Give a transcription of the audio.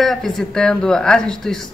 Visitando as instituições.